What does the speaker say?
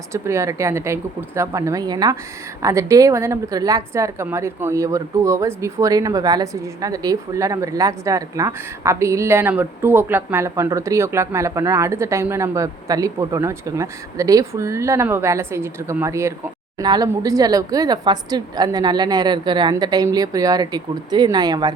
First priority அந்த டைமுக்கு கொடுத்து தான் பண்ணுவேன். ஏன்னா அந்த டே வந்து நம்மளுக்கு ரிலாக்ஸ்டாக இருக்க மாதிரி இருக்கும். ஒரு 2 ஹவர்ஸ் பிஃபோரே நம்ம வேலை செஞ்சுட்டோம்னா அந்த டே ஃபுல்லாக நம்ம ரிலாக்ஸ்டாக இருக்கலாம். அப்படி இல்லை நம்ம 2 ஓ கிளாக் மேலே பண்ணுறோம், 3 ஓ கிளாக் மேலே பண்ணுறோம், அடுத்த டைமில் நம்ம தள்ளி போட்டோம்னா வச்சுக்கோங்களேன், அந்த டே ஃபுல்லாக நம்ம வேலை செஞ்சுட்டு இருக்க மாதிரியே இருக்கும். அதனால் முடிஞ்ச அளவுக்கு இந்த ஃபஸ்ட்டு அந்த நல்ல நேரம் இருக்கிற அந்த டைம்லேயே ப்ரியாரிட்டி கொடுத்து நான் என் ஒர்க்.